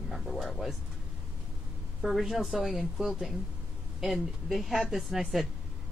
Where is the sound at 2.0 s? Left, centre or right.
Centre.